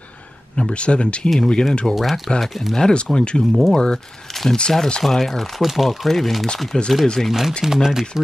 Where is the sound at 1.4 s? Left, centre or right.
Centre.